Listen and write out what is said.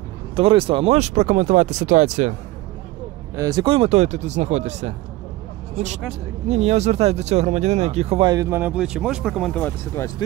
Товариство, а можеш прокоментувати ситуацію? З якою метою ти тут знаходишся? Ну, ні, я звертаюся до цього громадянина, який ховає від мене обличчя. Можеш прокоментувати ситуацію? Ти